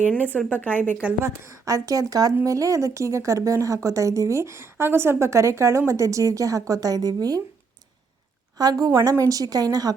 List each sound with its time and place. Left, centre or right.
0.3 s speech: left
1.2 s a woman's voice: right
2.4 s a woman's voice: right
8.5 s speech: right